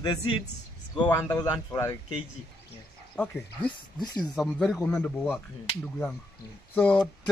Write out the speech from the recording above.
The seeds go 1,000 for a kg. Yes. Okay, this is some very commendable work, ndugu yangu. So.